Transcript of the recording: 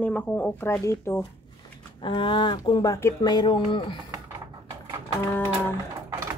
Akong okra dito. Kung bakit mayroong